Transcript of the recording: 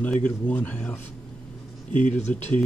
Negative 1/2 e to the t.